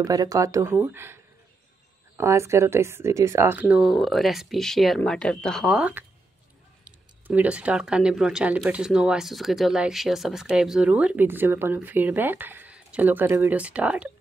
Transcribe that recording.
وبرکاتہ۔ آز کَرو تۄہہِ سۭتۍ أسۍ اَکھ نوٚو ریسپی شِیر، مَٹر تہٕ ہاکھ۔ ویٖڈیو سٹارٹ کرنہٕ برونٛٹھ چینلہِ پٮ۪ٹھ یُس نوٚو آسہِ، سُہ کٔرۍزیو like, share, subscribe ضروٗر، بیٚیہِ دیٖزیو مےٚ پَنُن فیٖڈبیک۔ چلو کَرو ویٖڈیو سٹارٹ۔